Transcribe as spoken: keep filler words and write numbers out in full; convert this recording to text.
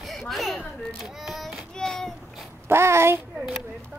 Bye.